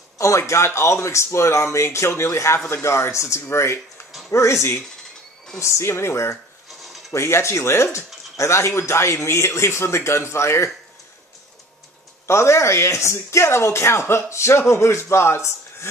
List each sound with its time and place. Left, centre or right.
0.2 s speech: left
6.7 s a sound: centre
7.1 s speech: left
12.3 s speech: left